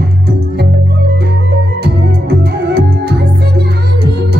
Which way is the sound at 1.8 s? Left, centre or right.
Right.